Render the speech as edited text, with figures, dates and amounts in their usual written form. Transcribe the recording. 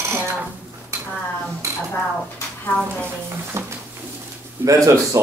Him about how many. That's a